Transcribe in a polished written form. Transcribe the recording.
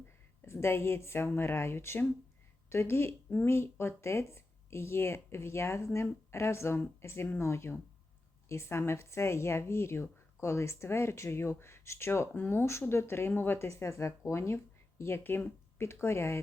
Здається вмираючим, тоді мій отець є в'язнем разом зі мною. І саме в це я вірю, коли стверджую, що мушу дотримуватися законів, яким підкоряється.